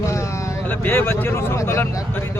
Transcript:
એટલે બે વચ્ચેનું સંકલન કરી.